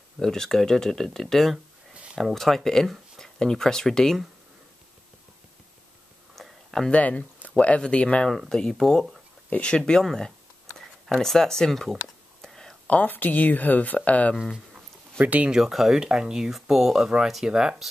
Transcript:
We'll just go da da da da da, and we'll type it in. Then you press redeem, and then whatever the amount that you bought, it should be on there. And it's that simple. After you have redeemed your code and you've bought a variety of apps,